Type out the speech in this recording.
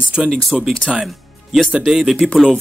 It's trending so big time. Yesterday, the people of